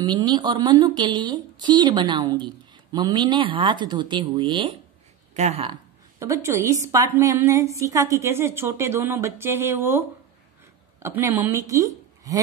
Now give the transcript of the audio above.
मिन्नी और मन्नू के लिए खीर बनाऊंगी, मम्मी ने हाथ धोते हुए कहा। तो बच्चों, इस पाठ में हमने सीखा कि कैसे छोटे दोनों बच्चे हैं वो अपने मम्मी की।